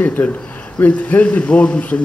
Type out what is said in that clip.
With healthy bones and